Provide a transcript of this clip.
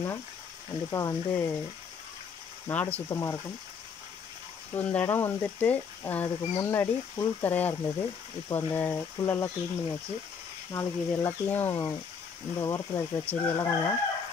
கண்டிப்பாக வந்து நாடு சுத்தமாக இருக்கும். ஸோ இந்த இடம் வந்துட்டு அதுக்கு முன்னாடி புல் தரையாக இருந்தது. இப்போ அந்த புல்லெல்லாம் க்ளீன் பண்ணியாச்சு. நாளைக்கு இது எல்லாத்தையும் இந்த ஓரத்தில் இருக்கிற செடியெல்லாம் கொஞ்சம்.